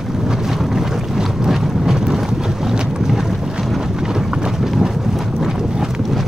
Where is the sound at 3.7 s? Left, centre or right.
Centre.